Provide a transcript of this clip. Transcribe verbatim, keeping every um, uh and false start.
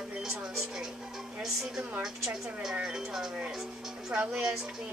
Happens on the screen. You'll see the mark, check the radar, and tell where it is. It probably has to be.